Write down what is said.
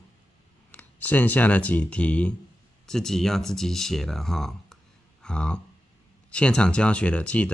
剩下的几题自己要自己写了哈。好，现场教学的记得。